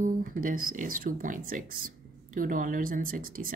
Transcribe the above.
This is 2.6, $2.60.